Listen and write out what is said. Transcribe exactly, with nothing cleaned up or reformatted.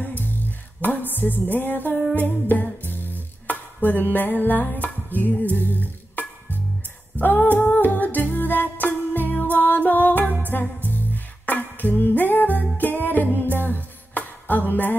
Once is never enough with a man like you. Oh, do that to me one more time. I can never get enough of a man.